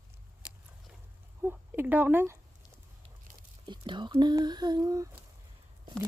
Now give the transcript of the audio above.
โอ้ อีกดอกหนึ่ง อีกดอกหนึ่ง เดี๋